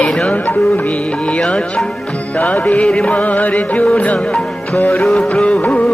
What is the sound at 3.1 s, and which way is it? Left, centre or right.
Music, left.